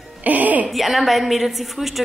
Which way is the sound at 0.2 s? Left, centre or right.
Right.